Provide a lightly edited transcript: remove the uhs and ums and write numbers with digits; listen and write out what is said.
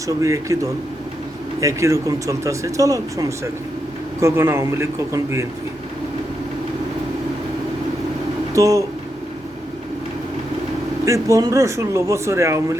সবই একই দল, একই রকম চলতেছে, চলো সমস্যা কি, কখন আওয়ামী লীগ কখন বিএনপি। তো এই 15-16 বছরে আওয়ামী